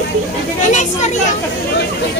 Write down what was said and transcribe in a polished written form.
Ini istorya.